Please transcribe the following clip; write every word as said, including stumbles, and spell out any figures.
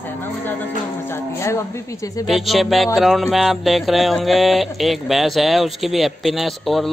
है ना, वो ज्यादा शोर मचाती है। अब भी पीछे से पीछे बैकग्राउंड में आप देख रहे होंगे एक भैंस है, उसकी भी हैप्पीनेस और।